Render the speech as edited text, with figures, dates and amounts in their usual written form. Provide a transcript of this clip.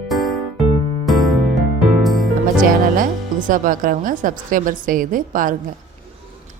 நம்ம சேனலை புதுசாக பார்க்குறவங்க சப்ஸ்கிரைபர் செய்து பாருங்கள்.